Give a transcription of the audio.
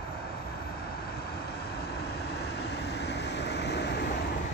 (no speech)